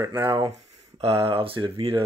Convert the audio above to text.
Right now, obviously the Vita.